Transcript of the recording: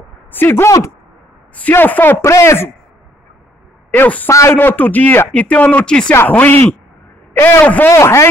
Segundo, se eu for preso, eu saio no outro dia e tenho uma notícia ruim. Eu vou.